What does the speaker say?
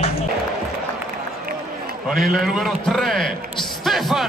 Con il numero 3, Stefano.